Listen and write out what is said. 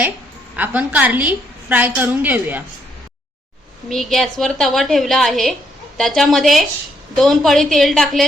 आपण कारली फ्राय करून घेऊया. मी गॅसवर तवा ठेवला आहे, त्याच्यामध्ये 2 पळी तेल टाकले.